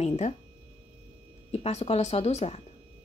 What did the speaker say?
Emenda e passo cola só dos lados.